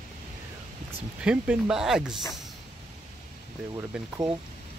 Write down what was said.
With some pimpin' mags. They would have been cool.